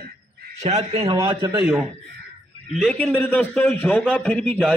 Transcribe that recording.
शायद कहीं हवा चल रही हो, लेकिन मेरे दोस्तों योगा फिर भी जारी।